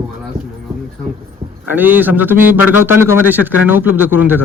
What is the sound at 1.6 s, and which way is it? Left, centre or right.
Speech, centre.